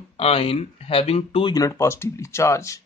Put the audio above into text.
Ion having 2 unit positively charged.